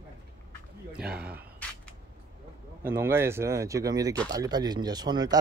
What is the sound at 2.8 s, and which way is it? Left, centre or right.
Speech, centre.